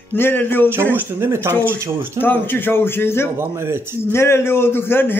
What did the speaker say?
Nereli olduğunu. Çavuştun değil mi? Tankçı çavuştun. Tankçı çavuşuydum. Babam evet. Nereli olduklarını.